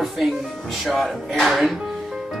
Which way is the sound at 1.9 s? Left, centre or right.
Centre.